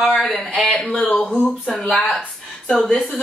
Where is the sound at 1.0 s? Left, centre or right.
Left.